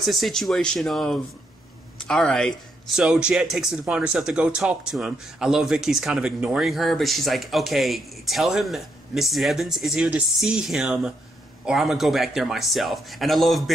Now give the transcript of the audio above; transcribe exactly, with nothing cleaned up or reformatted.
It's a situation of, all right, so Jet takes it upon herself to go talk to him. I love Vicky's kind of ignoring her, but she's like, okay, tell him Missus Evans is here to see him, or I'm gonna go back there myself. And I love